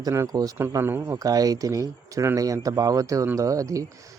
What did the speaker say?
నేను కోసుకుంటున్నాను ఒక కాయ అయితేని. చూడండి ఎంత బాగైతే ఉందో అది.